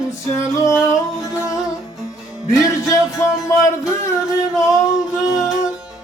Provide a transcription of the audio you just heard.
Sel oldu, bir cefam vardı bin oldu.